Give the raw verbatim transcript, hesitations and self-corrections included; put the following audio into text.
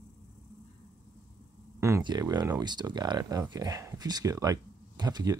Okay, we all know we still got it. Okay, if you just get like, have to get